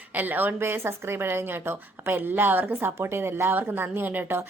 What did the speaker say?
1K subscriber കഴിഞ്ഞു കേട്ടോ. അപ്പോൾ എല്ലാവർക്കും സപ്പോർട്ട് ചെയ്ത് എല്ലാവർക്കും നന്ദിയുണ്ട് കേട്ടോ.